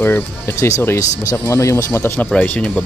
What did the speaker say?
Or accessories, basta kung ano yung mas mataas na price, yun yung.